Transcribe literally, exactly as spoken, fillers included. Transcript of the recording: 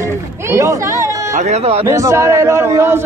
We all, Atin na to, atin na to. Miss Sarah Geronimo, we also